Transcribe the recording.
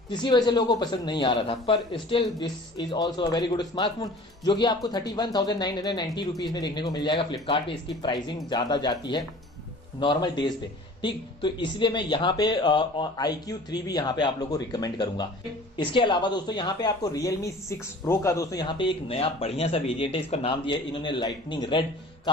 जिसकी वजह से लोगों को पसंद नहीं आ रहा था। पर still this is also a very good smartphone जो कि आपको 31,990 रुपीज में देखने को मिल जाएगा फ्लिपकार्ट पे। इसकी प्राइसिंग ज्यादा जाती है नॉर्मल डेज पे, ठीक। तो इसलिए मैं यहाँ पे iQOO 3 भी यहाँ पे आप लोगों को रिकमेंड करूंगा। इसके अलावा दोस्तों यहाँ पे आपको Realme 6 Pro का दोस्तों यहाँ पे एक नया बढ़िया सा वेरिएंट है, इसका नाम दिया है इन्होंने लाइटनिंग रेड।